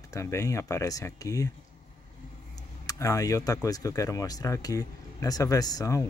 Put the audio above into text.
Também aparecem aqui. Ah, e outra coisa que eu quero mostrar aqui, nessa versão.